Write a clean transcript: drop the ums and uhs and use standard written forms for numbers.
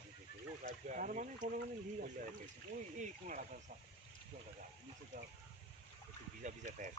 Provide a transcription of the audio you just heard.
তার মানে কোনো মানে লিক আছে। ওই এই কোনাটা স্যার, জলটা যাও নিচে যাও, একটু ভিজা ভিজা টাইপ।